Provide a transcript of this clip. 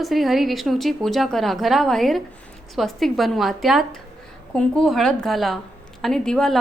श्री हरी विष्णूची पूजा करा. घराबाहेर स्वस्तिक बनवा, त्यात कुंकू हळद घाला आणि दिवा.